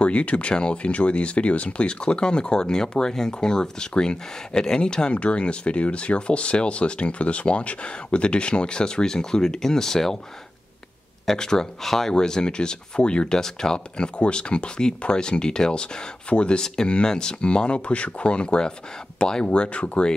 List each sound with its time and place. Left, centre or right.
0.0 s speech: left; by 10.1 s centre
11.2 s speech: centre
13.4 s speech: centre; by 20.1 s left